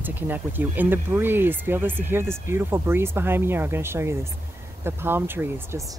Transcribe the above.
To connect with you in the breeze. Feel this, hear this beautiful breeze behind me here. I'm going to show you this. The palm trees just